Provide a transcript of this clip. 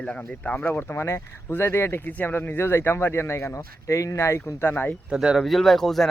হাইলাকান্দি। তো আমরা বর্তমানে হুজাই থেকে ঠেকিছি, আমরা নিজেও যাইতাম পারি আর নাই, কেন ট্রেন নাই, কুন্তা নাই। তো রবিজুল ভাই কও।